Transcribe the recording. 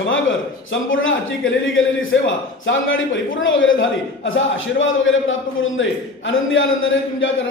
क्षमा कर. संपूर्ण आजची केलेली गेलेली सेवा सांग आणि परिपूर्ण वगैरे झाली असा आशीर्वाद वगैरे प्राप्त करून दे. आनंदी आनंदाने तुमच्या.